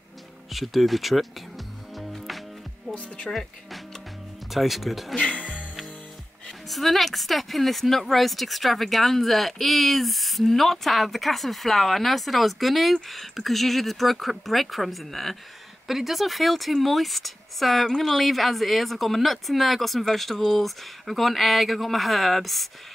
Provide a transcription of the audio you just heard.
Should do the trick. What's the trick? Tastes good. So the next step in this nut roast extravaganza is not to add the cassava flour. I know I said I was gonna, because usually there's breadcrumbs in there, but it doesn't feel too moist, so I'm gonna leave it as it is. I've got my nuts in there, I've got some vegetables, I've got an egg, I've got my herbs.